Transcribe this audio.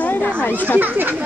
入れないじゃん。